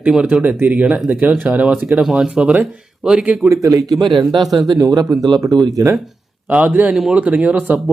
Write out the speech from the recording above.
അട്ടിമറിച്ചുകൊണ്ട് എത്തിയിരിക്കുകയാണ്. എന്തൊക്കെയാണ് ഷാനവാസിക്കയുടെ fans power ഒരിക്കൽ കൂടി തെളിയിക്കുമ്പോൾ രണ്ടാം സ്ഥാനത്ത് നൂറ പിന്തള്ളപ്പെട്ടു പോയിരിക്കുകയാണ്. ആതിര, അനുമോൾ തുടങ്ങിയവരുടെ സപ്പോർട്ട്.